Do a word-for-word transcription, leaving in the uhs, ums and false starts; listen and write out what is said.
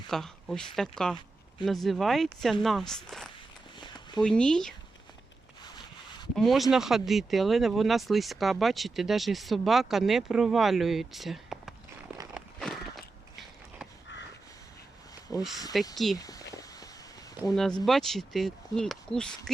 Ось така називається наст. По ній можна ходити, але вона слизька, бачите, навіть собака не провалюється. Ось такі у нас, бачите, куски.